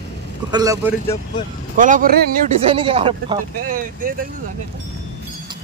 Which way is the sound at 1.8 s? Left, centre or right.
Right.